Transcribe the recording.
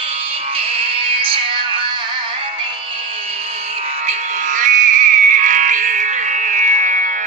கேசவனை திங்கள்.